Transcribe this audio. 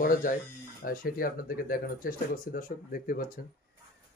করা যায় সেটি আপনাদেরকে দেখানোর চেষ্টা করছি। দর্শক দেখতে পাচ্ছেন।